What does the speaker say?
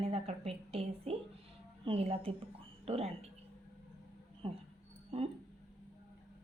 అనేది అక్కడ పెట్టేసి ఇలా తిప్పుకుంటూ రండి.